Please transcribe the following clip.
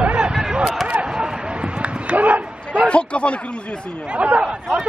Sok kafanı kırmızı yesin ya.